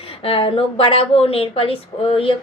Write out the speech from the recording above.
নখ বাড়াবো, nail polish ইয়ে।